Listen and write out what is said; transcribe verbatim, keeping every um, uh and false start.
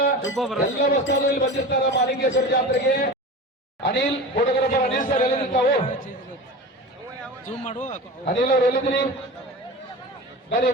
ಎಲ್ಲ ವಸ್ತಾದಲ್ಲಿ ಬಂದಿರ್ತಾರ ಮಾಲಿಂಗೇಶ್ವರ ಜಾತ್ರೆಗೆ. Anil photographer Anil sir, ಎಲ್ಲಿದ್ರಿ ತಾವು? ಜೂಮ್ ಮಾಡು. ಅನಿಲ್ ಅವ್ರು ಎಲ್ಲಿದ್ರಿ? ಬರ್ರಿ.